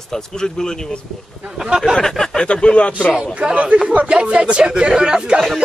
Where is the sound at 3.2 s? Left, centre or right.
Right.